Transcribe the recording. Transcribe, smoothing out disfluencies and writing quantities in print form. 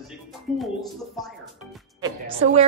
It cools the fire. So where